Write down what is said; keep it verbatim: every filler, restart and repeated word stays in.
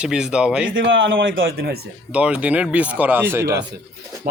বীজ দেওয়া ভাই? বীজ দিবা আনুমানিক দশ দিন হয়েছে। দশ দিনের বীজ করা আছে এটা। বীজ দিবা আছে।